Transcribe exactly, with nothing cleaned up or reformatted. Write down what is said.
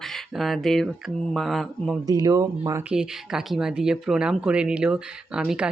দের মা দিল, মাকে কাকিমা দিয়ে প্রণাম করে নিল। আমি।